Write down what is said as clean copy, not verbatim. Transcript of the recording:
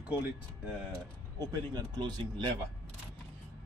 Call it opening and closing lever.